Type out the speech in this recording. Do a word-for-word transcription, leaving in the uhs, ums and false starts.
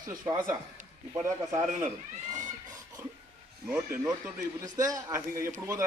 శ్వాస ఇప్పటిదాకా సార్ అన్నారు, నోటి నోటితోటి పిలిస్తే అది ఇంకా ఎప్పుడు పోతారు.